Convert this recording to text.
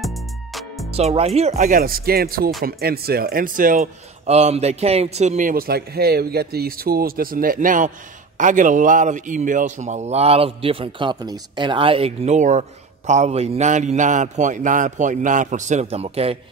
So right here, I got a scan tool from Ncell. Ncell, they came to me and was like, hey, we got these tools, this and that. Now, I get a lot of emails from a lot of different companies, and I ignore probably 99.9.9% of them, okay?